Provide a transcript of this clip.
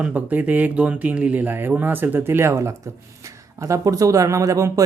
फक्त इथे 1, 2, 3 लिहिलेलं आहे. ऋण असेल तर ते लिहावं लागतं. आता पुढच्या उदाहरणामध्ये आपण.